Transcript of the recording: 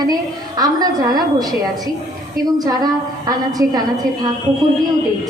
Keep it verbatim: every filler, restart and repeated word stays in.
এখানে আমরা যারা বসে আছি এবং যারা আনাচে কানাচে ফাঁক ফোকর দিয়েও দেখছি।